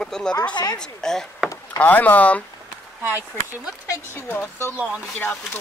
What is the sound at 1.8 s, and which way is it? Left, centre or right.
Speech, left.